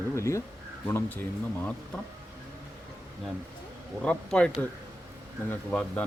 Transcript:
വലിയ ഗുണം ചെയ്യുമെന്ന് മാത്രം ഞാൻ ഉറപ്പായിട്ട് നിങ്ങൾക്ക് വാഗ്ദാനം.